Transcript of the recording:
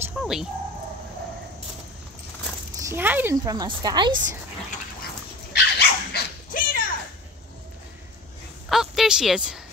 Holly. She hiding from us, guys. Tina! Oh, there she is.